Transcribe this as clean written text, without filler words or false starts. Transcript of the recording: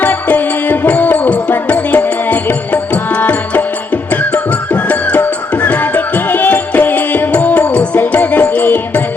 பாட்டு ஓ வந்ததென்ன இளமானே, அதை கேட்டு ஓ செல்வதங்கே.